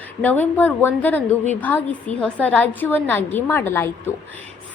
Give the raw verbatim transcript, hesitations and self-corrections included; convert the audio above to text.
November ಒಂದರಂದು ವಿಭಾಗಿಸಿ ಹೊಸ ರಾಜ್ಯವನ್ನಾಗಿ ಮಾಡಲಾಯಿತು.